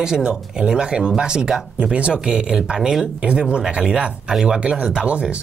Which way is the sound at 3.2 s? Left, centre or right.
Right.